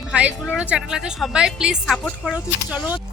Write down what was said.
ভাইগুলোরও channel আছে, সবাই please support করো। তো চলো।